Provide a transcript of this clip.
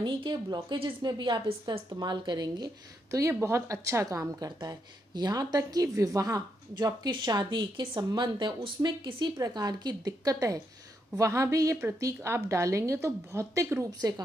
Money के blockages में भी आप इसका इस्तेमाल करेंगे तो ये बहुत अच्छा काम करता है। यहाँ तक कि विवाह, जो आपकी शादी के संबंध है, उसमें किसी प्रकार की दिक्कत है, वहाँ भी ये प्रतीक आप डालेंगे तो भौतिक रूप से काम।